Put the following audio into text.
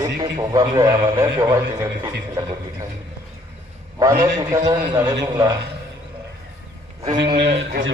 जेखि प्रग्राम जाया मानो बेवहाय जोङो फिरफिलाखौ दिखाङो। मानो दिखाङो होननानै बुंब्ला जोंनो।